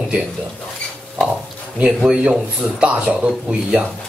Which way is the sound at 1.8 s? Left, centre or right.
Centre.